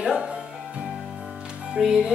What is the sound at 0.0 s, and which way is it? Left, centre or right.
Music, centre.